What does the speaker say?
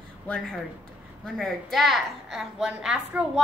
When after a while.